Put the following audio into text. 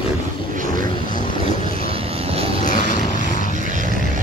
(no speech)